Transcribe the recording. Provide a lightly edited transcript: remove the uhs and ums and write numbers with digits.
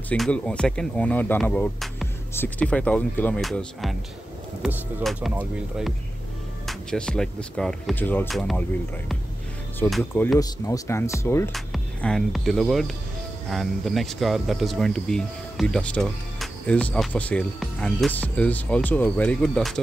Second owner, done about 65,000 kilometers, and this is also an all-wheel drive, just like this car, which is also an all-wheel drive. So the Koleos now stands sold and delivered, and the next car that is going to be the Duster is up for sale, and this is also a very good Duster.